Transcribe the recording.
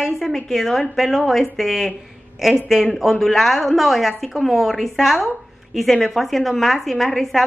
Ahí se me quedó el pelo ondulado, no, así como rizado, y se me fue haciendo más y más rizado.